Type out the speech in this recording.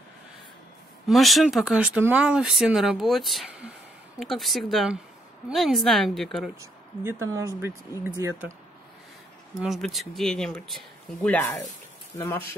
Машин пока что мало, все на работе. Ну, как всегда. Ну, я не знаю, где, короче. Где-то, может быть, и где-то. Может быть, где-нибудь гуляют на машине.